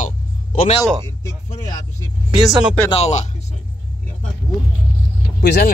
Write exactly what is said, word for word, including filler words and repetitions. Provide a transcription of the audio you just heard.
Ô Melo, Ele tem que frear, não sei. Pisa no pedal lá. Isso aí, ele tá duro. Pois é,